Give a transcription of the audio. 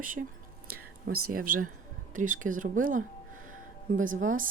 Ось я вже трішки зробила без вас.